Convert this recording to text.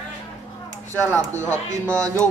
Xe làm từ hợp kim nhôm.